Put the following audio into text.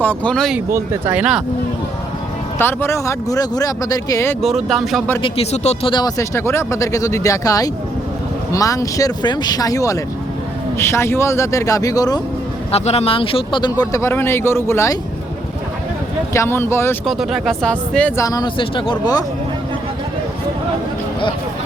কখনোই বলতে চাই না। তারপরেও হাট ঘুরে ঘুরে আপনাদেরকে গরুর দাম সম্পর্কে কিছু তথ্য দেওয়ার চেষ্টা করে আপনাদেরকে যদি দেখাই, মাংসের ফ্রেম শাহিওয়ালের, শাহিওয়াল জাতের গাভী গরু, আপনারা মাংস উৎপাদন করতে পারবেন এই গরুগুলাই। কেমন বয়স, কত টাকা চাচ্ছে জানানোর চেষ্টা করব।